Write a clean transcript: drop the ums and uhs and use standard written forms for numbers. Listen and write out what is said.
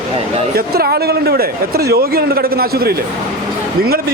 എത്ര ആളുകളുണ്ട് ഇവിടെ? എത്ര രോഗികളുണ്ട് കിടക്കുന്ന ആശുപത്രിയിൽ? നിങ്ങൾ.